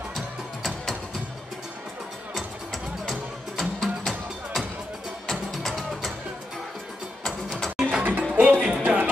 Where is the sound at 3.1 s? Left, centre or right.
Centre.